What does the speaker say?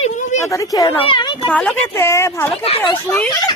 তাড়াতাড়ি খেয়ে নাও। ভালো খেতে, ভালো খেতে অশ্মি।